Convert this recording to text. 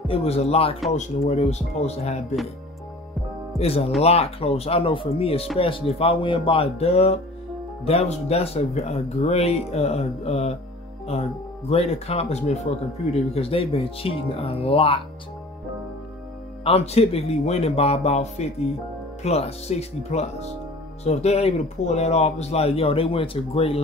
It was a lot closer than what it was supposed to have been. It's a lot closer. I know for me especially, if I win by a dub, that's a great accomplishment for a computer because they've been cheating a lot. I'm typically winning by about 50 plus, 60 plus. So if they're able to pull that off, it's like, yo, they went to great